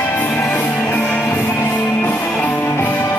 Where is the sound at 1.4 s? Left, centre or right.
Left.